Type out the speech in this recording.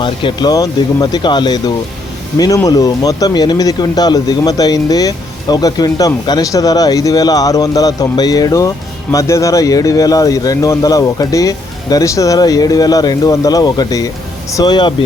మార్కెట్లో దిగుమతి కాలేదు. మినుములు మొత్తం 8 క్వింటాలు దిగుమతి అయింది. ఒక క్వింటం కనిష్ట ధర 5,697, మధ్య ధర 7,201, గరిష్ట ధర 7,201. సోయాబీన్.